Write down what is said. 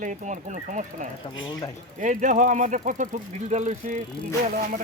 তোমার কোনো সমস্যা নাই। এই দেখো আমাদের কতটুকু ঢিল ঢাল হয়েছে, তুমি দেখো আমাদের।